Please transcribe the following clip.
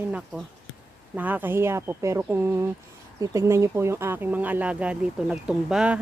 Nako, nakakahiya po. Pero kung titignan niyo po yung aking mga alaga dito, nagtumba.